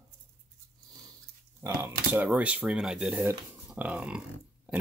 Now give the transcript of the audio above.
So that Royce Freeman I did hit. And